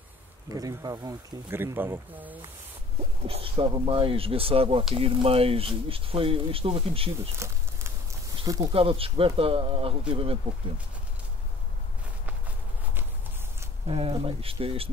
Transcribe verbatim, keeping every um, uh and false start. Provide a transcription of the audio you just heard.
Garimpavam aqui. Garimpavam. Isto estava mais, vê-se água a cair mais. Isto foi, isto houve aqui mexidas, pá. Isto foi colocado a descoberta há, há relativamente pouco tempo. Um... Isto, é, isto.